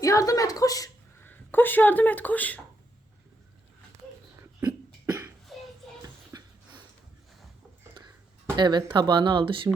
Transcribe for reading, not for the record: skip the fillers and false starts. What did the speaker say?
Yardım et, koş. Koş, yardım et, koş. Evet, tabağını aldı. Şimdi.